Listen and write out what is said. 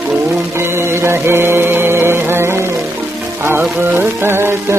गूंज रहे हैं अब तक।